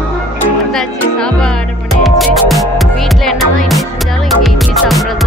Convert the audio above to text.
வந்தாச்சு, சாப்பாடு ஆர்டர் பண்ணியாச்சு. வீட்டில் என்ன தான் இட்லி செஞ்சாலும் இங்கே இட்லி சாப்பிட்றது.